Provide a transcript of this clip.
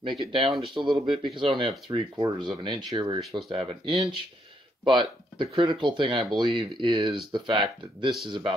Make it down just a little bit because I only have 3/4 of an inch here where you're supposed to have an inch. But the critical thing, I believe, is the fact that this is about